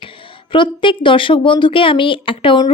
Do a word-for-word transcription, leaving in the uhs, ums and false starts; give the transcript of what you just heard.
প্রত্যেক দর্শক বন্ধুকে আমি একটা অনুরোধ।